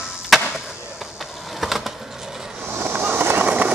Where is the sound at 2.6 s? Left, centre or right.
Right.